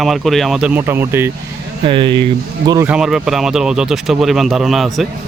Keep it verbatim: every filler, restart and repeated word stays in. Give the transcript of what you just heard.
খামার করি, আমাদের মোটামুটি এই গরুর খামার ব্যাপারে আমাদের যথেষ্ট পরিমাণ ধারণা আছে।